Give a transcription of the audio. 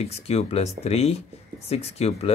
6q plus 3, 6q plus.